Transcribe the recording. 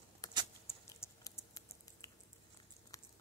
(no speech)